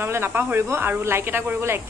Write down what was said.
জনাবলৈ নাপাহৰিব আৰু লাইক এটা কৰিবলৈ।